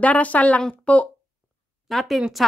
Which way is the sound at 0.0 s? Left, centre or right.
Centre.